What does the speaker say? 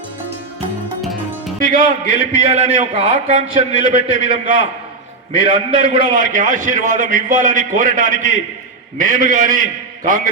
గెలిపియాలనే ఒక ఆకాంక్షను నిలబెట్టే విధంగా మీరందరూ కూడా వారికి ఆశీర్వాదం ఇవ్వాలని కోరటానికి మేము గాని కాంగ్రెస్.